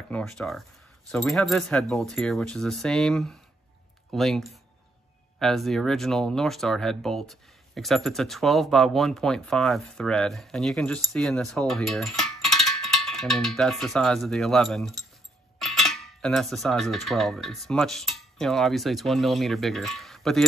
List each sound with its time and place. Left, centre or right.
0.1 s speech: centre
15.6 s cutlery: centre